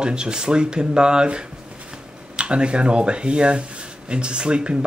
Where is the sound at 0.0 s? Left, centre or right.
Right.